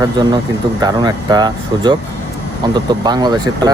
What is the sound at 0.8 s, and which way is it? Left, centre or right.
Speech, centre.